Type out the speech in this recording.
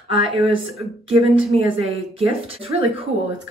It was given to me as a gift. It's really cool. It's